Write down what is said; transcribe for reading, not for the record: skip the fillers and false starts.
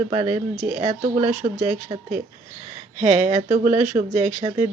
পারেন যে এতগুলা সবজি একসাথে, হ্যাঁ এতগুলা সবজি একসাথে।